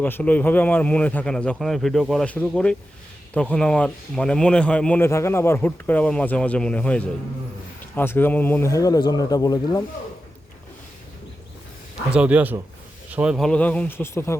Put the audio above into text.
আসলে ওইভাবে আমার মনে থাকে না, যখন আমি ভিডিও করা শুরু করি তখন আমার মানে মনে হয়, মনে থাকে না, আবার হুট করে আবার মাঝে মাঝে মনে হয়ে যায়। আজকে যেমন মনে হয়ে গেল, এই জন্য এটা বলে দিলাম। যাও দিয়ে আসো। সবাই ভালো থাকুন, সুস্থ থাকুন।